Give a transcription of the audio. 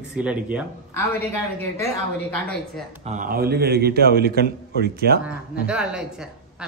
മിക്സിയിലടിക്കുക. അവല് കഴുകിയിട്ട് അവലിക്കാണ്ട് ഒഴിക്കുക. അവല് കഴുകിയിട്ട് അവലിക്കൺ ഒഴിക്കുക. എന്നിട്ട് വെള്ളം ഒഴിക്കുക.